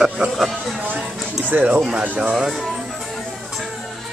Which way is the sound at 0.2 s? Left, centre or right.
Centre.